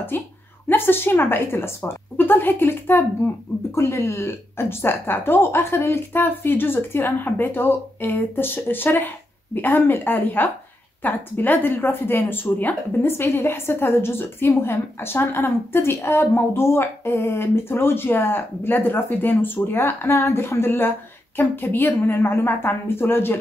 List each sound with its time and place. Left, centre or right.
0.1 s a woman's voice: left